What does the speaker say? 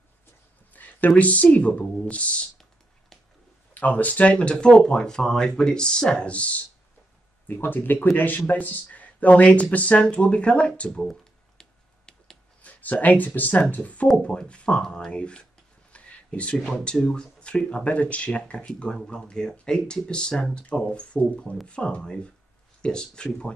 The receivables on the statement are 4.5, but it says, we wanted liquidation basis, that only 80% will be collectible. So 80% of 4.5 is 3.2, 3, I better check, I keep going wrong here. 80% of 4.5, yes, 3.